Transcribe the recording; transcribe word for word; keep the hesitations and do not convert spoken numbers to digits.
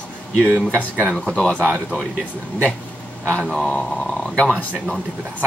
という昔からのことわざある通りですんで、あのー、我慢して飲んでください。